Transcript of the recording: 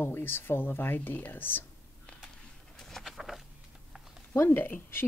Always full of ideas. One day she